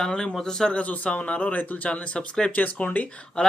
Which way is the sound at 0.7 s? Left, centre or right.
Left.